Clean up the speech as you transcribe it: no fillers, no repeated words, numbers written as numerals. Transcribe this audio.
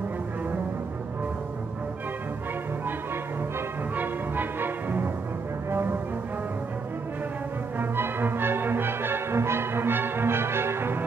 (no speech)